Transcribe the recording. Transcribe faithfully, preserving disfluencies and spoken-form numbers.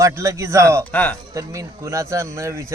वाटलं की जावं हा. तर मी कुणाचा न विचार.